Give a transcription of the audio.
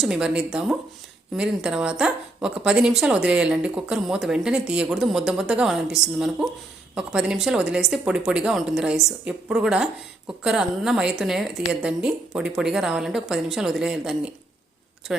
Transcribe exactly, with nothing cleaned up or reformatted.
ఇమరనిద్దాము. ఇమిరిన తర్వాత ఒక పది నిమిషాలు వదిలేయాలండి. కుక్కర్ మూత వెంటనే తీయకూడదు, ముద్ద ముద్దగా అనిపిస్తుంది మనకు. ఒక పది నిమిషాలు వదిలేస్తే పొడి పొడిగా ఉంటుంది రైస్. ఎప్పుడు కూడా కుక్కర్ అన్నం అయితేనే తీయద్దండి, పొడి పొడిగా రావాలంటే ఒక పది నిమిషాలు వదిలేయాలి దాన్ని. చూడండి.